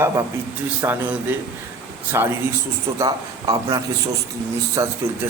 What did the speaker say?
বা পিতৃস্থানীয়দের শারীরিক সুস্থতা আপনাকে স্বস্তির নিঃশ্বাস ফেলতে।